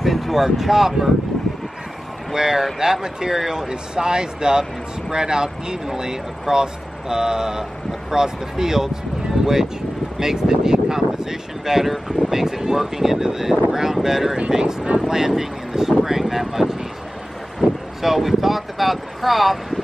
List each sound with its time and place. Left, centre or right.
0.0 s speech: centre
2.3 s speech: centre
10.1 s speech: centre
12.3 s a sound: centre
12.6 s speech: centre
16.0 s speech: centre